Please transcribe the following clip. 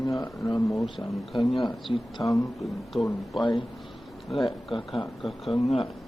ยะ นะโมสังฆายะ สิทธัง เป๋นต้นไป และกะขะ กะขะงะ